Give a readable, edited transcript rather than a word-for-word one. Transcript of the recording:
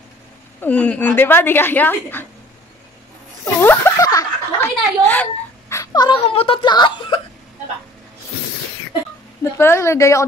Di ba? Di kaya? Okay na yun! Parang kumutot lang ako. Dapat pala lagay ako.